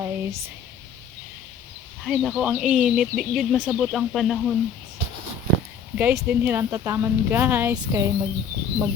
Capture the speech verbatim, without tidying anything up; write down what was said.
Guys. Ay nako, ang init, di gyud masabot ang panahon. Guys, dinhi lang tataman guys kay mag mag.